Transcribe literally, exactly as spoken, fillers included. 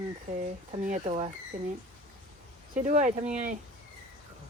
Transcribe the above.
โอเคทำยังไงตัวทีนี้ช่วยด้วยทำยังไง